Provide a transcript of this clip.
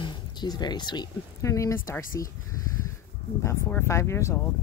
She's very sweet. Her name is Darcy. About 4 or 5 years old.